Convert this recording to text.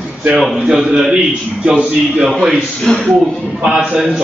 所以我们就这个力矩就是一个会使物体发生。